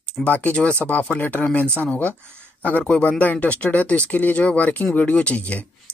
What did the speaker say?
बाकी जो है सब ऑफर लेटर में मेंशन होगा। अगर कोई बंदा इंटरेस्टेड है तो इसके लिए जो है वर्किंग वीडियो चाहिए।